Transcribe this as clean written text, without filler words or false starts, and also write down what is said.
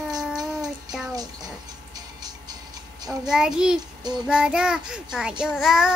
Obladi, oblada,